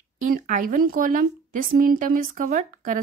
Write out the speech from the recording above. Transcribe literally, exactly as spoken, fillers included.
In I one column, this min term is covered.